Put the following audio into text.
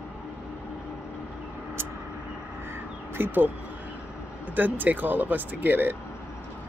People, it doesn't take all of us to get it.